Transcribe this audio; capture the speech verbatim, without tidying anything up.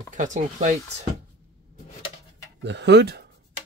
Cutting plate, the hood.